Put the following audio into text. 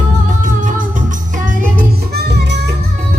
साऱ्या विश्वाला.